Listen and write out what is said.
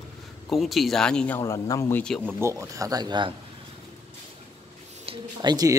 Cũng trị giá như nhau là 50 triệu một bộ giá tại cửa hàng. Anh chị.